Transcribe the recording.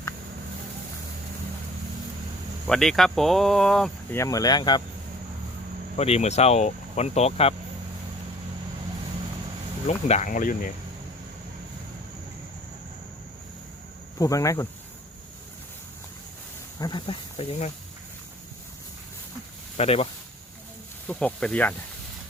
สวัสดีครับผมยามมื้อแลงครับ พอดีมื้อเช้าฝนตกครับ ลงด่างมาเลยอยู่นี่ พูดบางไหนคุณ ไปไปไปไปยังไง ไปได้ปะ ลูกหกไปที่ยาน